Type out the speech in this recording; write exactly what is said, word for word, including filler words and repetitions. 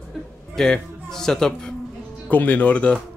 Oké, setup komt in orde.